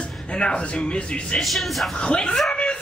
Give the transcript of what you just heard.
And now the musicians have quit.